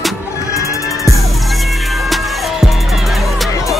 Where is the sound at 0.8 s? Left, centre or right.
Left.